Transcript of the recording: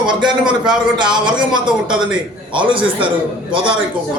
వర్గాన్ని మనం ఫేవర్ కొంటే ఆ వర్గం మాత్రం ఉంటుందని ఆలోచిస్తారు. తొదార ఇంకొక.